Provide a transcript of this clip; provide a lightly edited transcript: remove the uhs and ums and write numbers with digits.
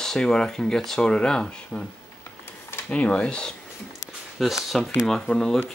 See what I can get sorted out. But anyways, this is something you might want to look